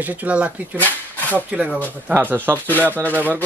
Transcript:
গ্যাসের চুলা, লাকড়ির চুলা, সব চুলায় ব্যবহার করতে। আচ্ছা, সব চুলায় আপনারা ব্যবহার।